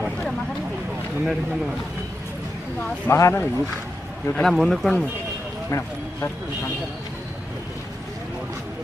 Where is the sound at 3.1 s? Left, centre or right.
Left.